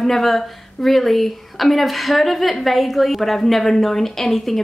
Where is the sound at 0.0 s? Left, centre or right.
Centre.